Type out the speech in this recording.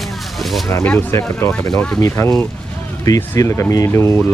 เดี๋ยวเราหาเมนูแซ่บกันต่อครับพี่น้องจะมีทั้งปีซีนแล้วก็มีเมนู